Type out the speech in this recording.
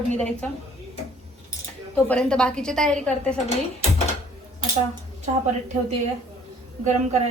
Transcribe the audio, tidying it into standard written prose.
द्यायचं. तोपर्यंत बाकीची तयारी करते सगळी. आता चहा परत ठेवते गरम करायला.